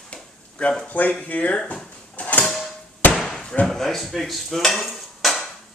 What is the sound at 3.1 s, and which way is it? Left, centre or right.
Slam, centre.